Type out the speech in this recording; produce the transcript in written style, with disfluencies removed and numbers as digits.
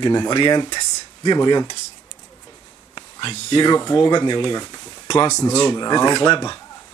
Ne. Morientes. Gdje je Morientes? Igrao pogodne u Liverpoolu. Klasnić. Vidi hleba.